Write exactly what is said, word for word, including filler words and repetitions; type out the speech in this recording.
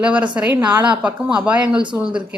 இளவரசரை நாலா பக்கமும் அபாயங்கள் சூழ்ந்திருக்கின்றன.